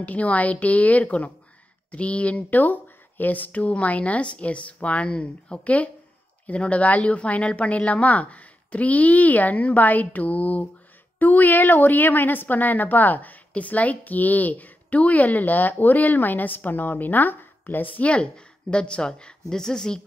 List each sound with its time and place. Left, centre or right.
0.0 s a woman's voice: left
18.0 s a woman's voice: left